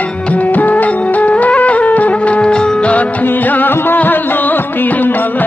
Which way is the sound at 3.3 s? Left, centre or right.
Left.